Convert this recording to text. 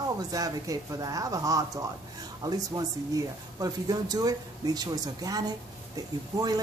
Always advocate for that. Have a hot dog at least once a year. But if you're going to do it, make sure it's organic, that you boil it.